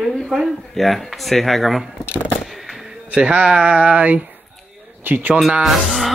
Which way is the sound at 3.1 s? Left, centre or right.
Right.